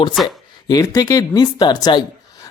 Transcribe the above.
করছে, এর থেকে নিস্তার চাই।